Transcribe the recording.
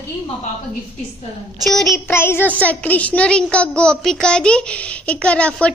మా పాప గిఫ్ట్ ఇస్తుంది. చూరి ప్రైజ్ వస్తుంది కృష్ణుడు ఇంకా గోపికది ఇక్కడ.